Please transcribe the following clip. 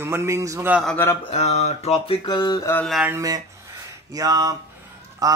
Human beings का अगर आप ट्रॉपिकल लैंड में या।